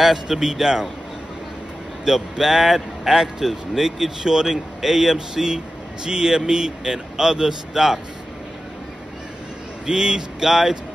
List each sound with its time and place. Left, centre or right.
0.0 s speech: centre
0.4 s speech: right
2.0 s speech: centre
9.8 s speech: right